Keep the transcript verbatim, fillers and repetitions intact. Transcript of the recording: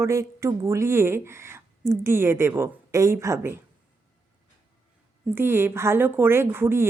করে একটু গুলিয়ে দিয়ে দেব এইভাবে, দিয়ে ভালো করে ঘুরিয়ে।